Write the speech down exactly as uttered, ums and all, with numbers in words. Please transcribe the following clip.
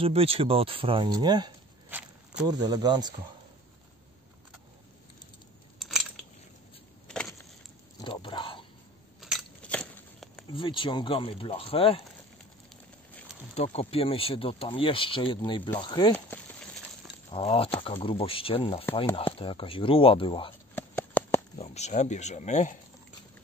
Może być chyba od Frani, nie? Kurde, elegancko. Dobra. Wyciągamy blachę. Dokopiemy się do tam jeszcze jednej blachy. O, taka grubościenna, fajna. To jakaś ruła była. Dobrze, bierzemy.